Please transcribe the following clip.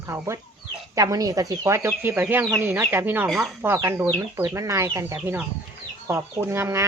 เขาเบิด จ้ามื้อนี้ก็สิขอจบคลิปไปเพียงเท่านี้เนาะจ้าพี่น้องเนาะพ้อกันโดนมันเปิดมันนายกันจ้าพี่น้อง ขอบคุณงามๆ